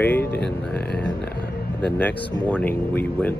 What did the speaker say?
And the next morning we went